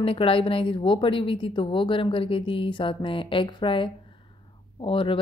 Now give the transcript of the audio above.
हमने कढ़ाई बनाई थी वो पड़ी हुई थी तो वो गर्म करके दी, साथ में एग फ्राई और।